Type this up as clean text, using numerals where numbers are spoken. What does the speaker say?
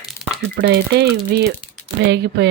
ఇప్పుడైతే ఇవి వేగిపోయాయి.